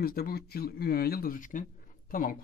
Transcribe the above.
Bu üç yıldız üçgen. Tamam.